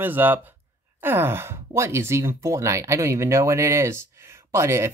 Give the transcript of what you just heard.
Is up. What is even Fortnite? I don't even know what it is. But if